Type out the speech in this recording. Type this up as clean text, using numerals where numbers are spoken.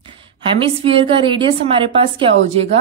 Hemisphere का radius हमारे पास क्या हो जाएगा?